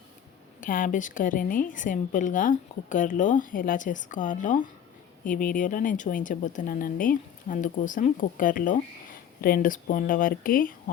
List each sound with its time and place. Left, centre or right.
0.6 s a woman's voice: left